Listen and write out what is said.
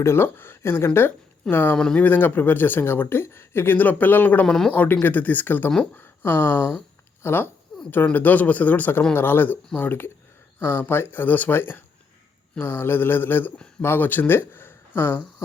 వీడియోలో, ఎందుకంటే మనం ఈ విధంగా ప్రిపేర్ చేసాం కాబట్టి. ఇక ఇందులో పిల్లల్ని కూడా మనము అవుటింగ్ అయితే తీసుకెళ్తాము. అలా చూడండి, దోశ బస్సు కూడా సక్రమంగా రాలేదు మావిడికి. పాయ్ దోశ పాయ్. లేదు లేదు లేదు, బాగా వచ్చింది.